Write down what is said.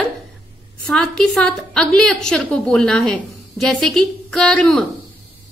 साथ ही साथ अगले अक्षर को बोलना है, जैसे कि कर्म।